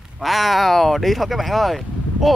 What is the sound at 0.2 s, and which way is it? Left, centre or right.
Speech, centre.